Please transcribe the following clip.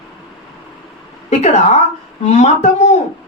ఇక్కడ మతము.